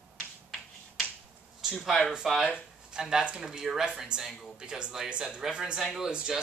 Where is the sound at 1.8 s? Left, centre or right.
Centre.